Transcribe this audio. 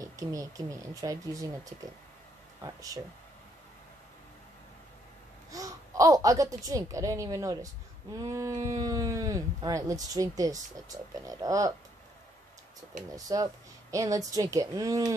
Give me, give me. Interact using a ticket. Alright, sure. Oh, I got the drink. I didn't even notice. Alright, let's drink this. Let's open it up. Let's open this up. And let's drink it.